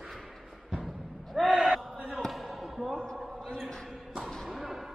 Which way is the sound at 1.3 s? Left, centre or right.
Centre.